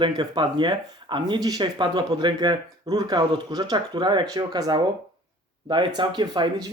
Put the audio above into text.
Rękę wpadnie, a mnie dzisiaj wpadła pod rękę rurka od odkurzacza, która, jak się okazało, daje całkiem fajny dźwięk.